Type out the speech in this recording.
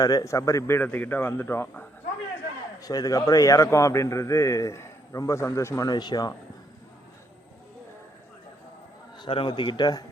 சபரி பீடத்துக்கிட்ட வந்துட்டோம். ஸோ இதுக்கப்புறம் இறக்கம் அப்படின்றது ரொம்ப சந்தோஷமான விஷயம். சரங்குத்திக்கிட்ட.